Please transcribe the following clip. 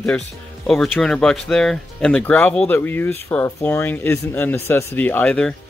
There's over 200 bucks there. And the gravel that we used for our flooring isn't a necessity either.